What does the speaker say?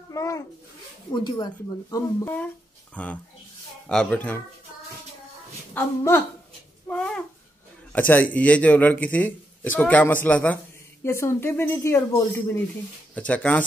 ऊंची बात से बोलो, अम्मा। हाँ, आप बैठे हो। अम्मा। अच्छा, ये जो लड़की थी इसको क्या मसला था? ये सुनती भी नहीं थी और बोलती भी नहीं थी। अच्छा, कहाँ?